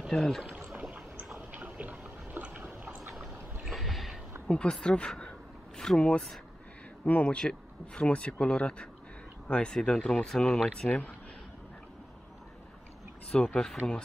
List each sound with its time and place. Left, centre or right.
0.1 s speech: centre
1.5 s a sound: right
3.6 s boat: centre
4.5 s speech: centre
7.3 s speech: centre
10.9 s speech: left
13.4 s speech: centre